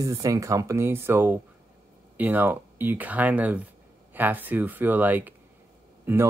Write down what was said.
It's the same company, so you know, you kind of have to feel like, no,